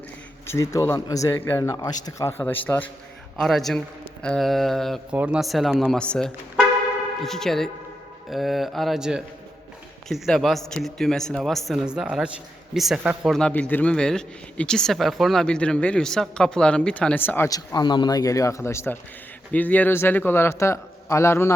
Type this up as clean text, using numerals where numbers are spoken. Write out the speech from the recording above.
Kilitli olan özelliklerini açtık arkadaşlar. Aracın korna selamlaması, iki kere aracı kilitle bas, kilit düğmesine bastığınızda araç bir sefer korna bildirimi verir. İki sefer korna bildirim veriyorsa kapıların bir tanesi açık anlamına geliyor arkadaşlar. Bir diğer özellik olarak da alarmın